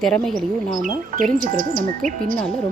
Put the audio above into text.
திறமைகளையும் நாம் தெரிஞ்சுக்கிறது நமக்கு பின்னால்.